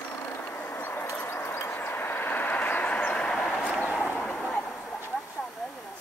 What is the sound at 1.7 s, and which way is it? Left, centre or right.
Vehicle, left.